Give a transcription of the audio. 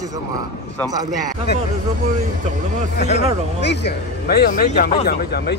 是什么？什么？看报纸说不是走了吗？11号走吗？没讲。没有，没讲，没讲，没讲，没。